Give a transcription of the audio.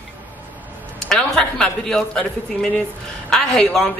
And I'm trying to keep my videos under 15 minutes. I hate long